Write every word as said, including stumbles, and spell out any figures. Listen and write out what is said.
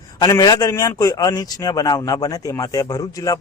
અને મેળા દરમિયાન કોઈ અનિચ્છનીય બનાવ ન બને તે માટે ભરૂચ જિલ્લા.